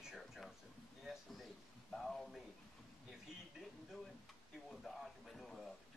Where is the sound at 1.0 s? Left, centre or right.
Centre.